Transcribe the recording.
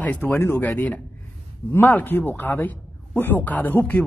Haysta waa nin Ogaadeena. Maalkiibuu qaaday, wuxuu qaaday hubkiibuu.